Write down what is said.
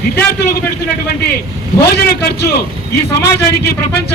విద్యార్థులకు పెడుతున్నటువంటి భోజన ఖర్చు ఈ సమాజానికి, ప్రపంచ.